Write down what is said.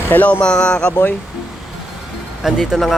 Hello mga kaboy. Andito na nga.